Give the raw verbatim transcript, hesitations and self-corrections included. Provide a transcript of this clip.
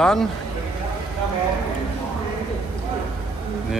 Done.